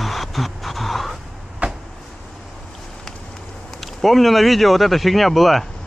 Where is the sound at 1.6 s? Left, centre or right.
Right.